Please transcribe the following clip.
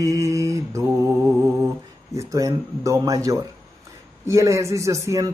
Do. Y estoy en Do mayor. Y el ejercicio